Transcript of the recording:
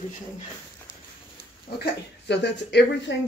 Everything. Okay, so that's everything.